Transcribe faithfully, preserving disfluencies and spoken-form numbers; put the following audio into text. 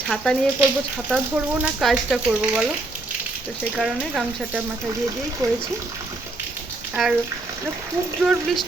ছাতা নিয়ে করবো, ছাতা ধরবো না কাজটা করবো বলো? তো সেই কারণে গামছাটা মাথায় দিয়ে দিয়েই করেছি। আর মানে খুব জোর বৃষ্টি।